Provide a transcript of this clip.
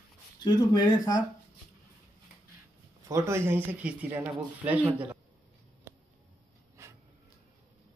Chiru मेरे साथ। Photo यहीं से खींचती रहना, वो फ्लैश मत जला।